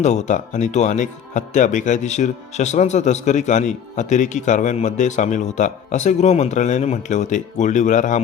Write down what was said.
होता आणि तो अनेक हत्या, बेकायदेशीर शस्त्रांचा तस्करी आणि अतिरेकी कारवायांमध्ये सामील होता, असे गृह मंत्रालयाने म्हटले होते. गोल्डी ब्रार हा.